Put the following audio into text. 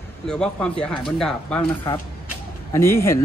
หรือว่าความเสียหายบนดาบบ้างนะครับ อันนี้เห็น